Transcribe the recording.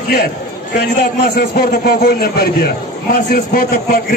Лет, кандидат в мастера спорта по вольной борьбе, мастер спорта по.